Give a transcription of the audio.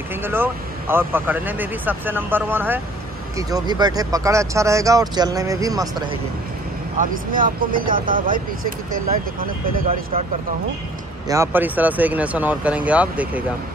देखेंगे लोग। और पकड़ने में भी सबसे नंबर 1 है कि जो भी बैठे पकड़ अच्छा रहेगा और चलने में भी मस्त रहेगी। अब इसमें आपको मिल जाता है भाई, पीछे की टेल लाइट दिखाने से पहले गाड़ी स्टार्ट करता हूँ। यहाँ पर इस तरह से इग्निशन ऑन करेंगे आप, देखेगा।